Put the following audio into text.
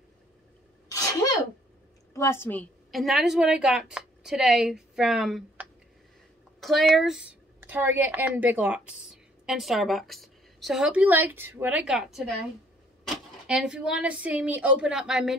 Two. Bless me. And that is what I got today from Claire's, Target, and Big Lots, and Starbucks. So I hope you liked what I got today. And if you want to see me open up my mini